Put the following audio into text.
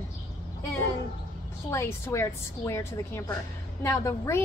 in place to where it's square to the camper. Now the